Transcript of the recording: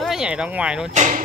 Nhảy ra ngoài luôn.